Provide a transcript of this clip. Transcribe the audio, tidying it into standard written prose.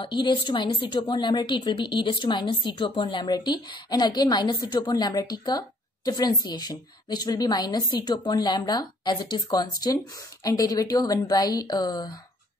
E raised to minus c2 upon lambda t, it will be e raised to minus c2 upon lambda t, and again minus c2 upon lambda t का differentiation, which will be minus c2 upon lambda as it is constant, and derivative of 1 by